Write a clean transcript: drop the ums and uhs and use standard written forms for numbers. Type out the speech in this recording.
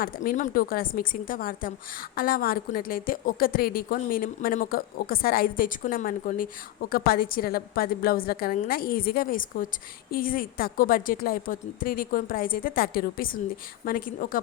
Minimum 2 colours మిక్సింగ్తో వాడతాము. అలా వాడుకున్నట్లయితే ఒక 3D cone minimum మనం ఒకసారి 5 తెచ్చుకున్నాం అనుకోండి, ఒక 10 చీరల 10 బ్లౌజుల కన్నా ఈజీగా వేసుకోవచ్చు. ఈజీ తక్కువ బడ్జెట్లో అయిపోతుంది. 3D cone price అయితే 30 రూపీస్ ఉంది మనకి. ఒక.